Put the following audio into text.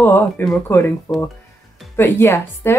I've been recording for. But yes, there